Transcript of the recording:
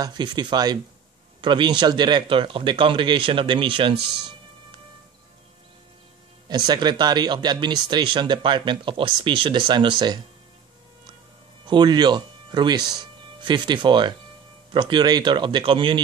55, Provincial Director of the Congregation of the Missions and Secretary of the Administration Department of Hospicio de San Jose. Julio Ruiz, 54, Procurator of the